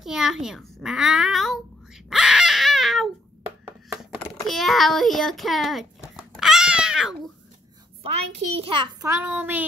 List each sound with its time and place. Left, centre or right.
0.0 s a child's voice: centre
2.0 s baby cry: centre
4.5 s a sound: centre
8.0 s a child's voice: right
9.2 s child singing: centre